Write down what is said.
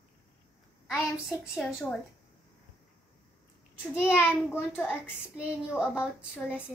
I am 6 years old. Today I am going to explain you about solar system.